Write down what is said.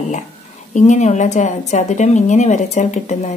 അല്ല. ഇങ്ങനെയുള്ള ചതുരം ഇങ്ങനെ വരച്ചാൽ കിട്ടുന്ന.